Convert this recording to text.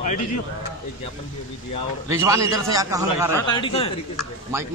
एक ज्ञापन भी अभी दिया और रिजवान इधर से यहाँ कहाँ लगा रहे हैं? माइक।